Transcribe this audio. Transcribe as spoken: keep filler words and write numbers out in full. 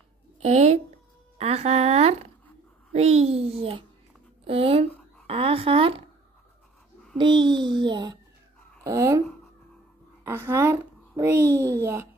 M أخرية. M أخرية. M أخرية.